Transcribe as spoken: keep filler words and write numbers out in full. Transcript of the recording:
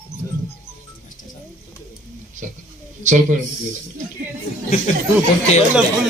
ಸಾಕು, ಸ್ವಲ್ಪ ಹೇಳು. ಪೂರ್ತಿ.